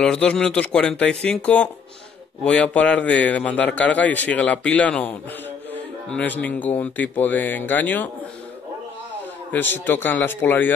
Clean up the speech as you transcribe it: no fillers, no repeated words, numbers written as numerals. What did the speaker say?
Los 2 minutos 45 voy a parar de mandar carga y sigue la pila, no es ningún tipo de engaño. Es si tocan las polaridades.